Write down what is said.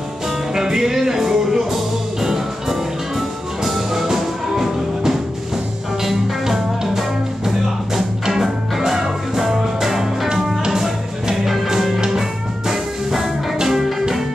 También al cordón.